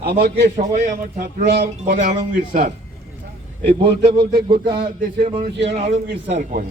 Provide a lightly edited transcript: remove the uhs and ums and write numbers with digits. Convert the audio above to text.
আমাকে সবাই, আমার ছাত্ররা বলে আলমগীর স্যার। এই বলতে বলতে গোটা দেশের মানুষ এখন আলমগীর স্যার কয়।